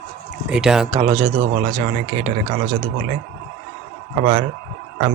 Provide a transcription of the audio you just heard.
এটা কালো জাদুও বলা যায়, অনেকে এটারে কালো জাদু বলে। আবার।